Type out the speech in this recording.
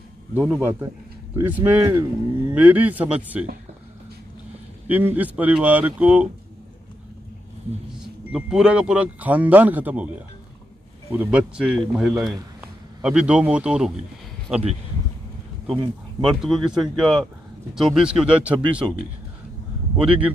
दोनों बात है। तो इसमें मेरी समझ से इस परिवार को तो पूरा का पूरा खानदान खत्म हो गया, पूरे बच्चे, महिलाएं। अभी 2 मौत और होगी अभी, तो मृतकों की संख्या 24 के बजाय 26 होगी। और ये।